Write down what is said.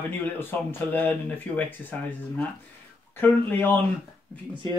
A new little song to learn and a few exercises and that. Currently on, if you can see.